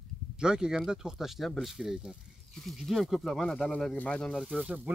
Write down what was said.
Joy kelganda to'xtashni ham bilish kerak ekan. Chunki juda ham ko'plab mana dalalardagi maydonlarni ko'ryapsan.